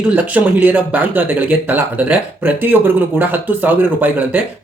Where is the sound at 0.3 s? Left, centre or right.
Right.